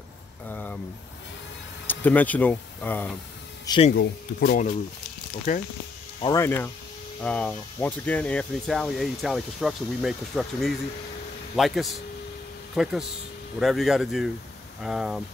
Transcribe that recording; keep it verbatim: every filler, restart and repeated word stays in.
um, dimensional uh, shingle to put on the roof. Okay? All right now. Uh, once again, Anthony Talley, A E Talley Construction. We make construction easy. Like us, click us, whatever you gotta do. Um,